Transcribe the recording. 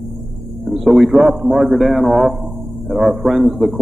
And so we dropped Margaret Ann off at our friends the